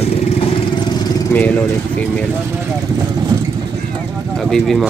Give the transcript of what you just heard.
Mail और एक female. अभी भी।